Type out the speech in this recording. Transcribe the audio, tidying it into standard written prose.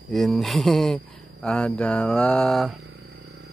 Ini adalah.